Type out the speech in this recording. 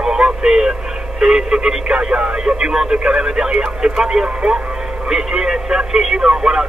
Moment, c'est délicat, il y a du monde quand même derrière. C'est pas bien fort, mais c'est assez gênant. Voilà.